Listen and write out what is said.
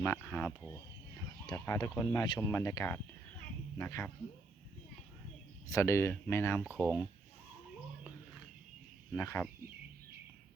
มหาโพธิ์ จะพาทุกคนมาชมบรรยากาศ นะครับ สะดือแม่น้ำโขง นะครับ